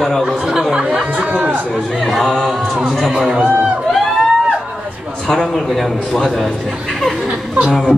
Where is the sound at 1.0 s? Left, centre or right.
Right.